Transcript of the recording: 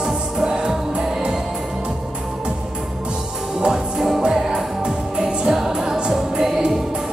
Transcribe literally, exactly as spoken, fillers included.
Once you were eternal to me.